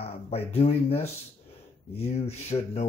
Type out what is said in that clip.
By doing this, you should no